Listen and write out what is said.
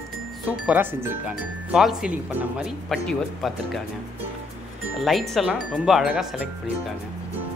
சூப்பராக செஞ்சுருக்காங்க. Fall ceiling பண்ண மாதிரி பட்டி ஒர்க் பார்த்துருக்காங்க. லைட்ஸ் எல்லாம் ரொம்ப அழகாக செலக்ட் பண்ணியிருக்காங்க.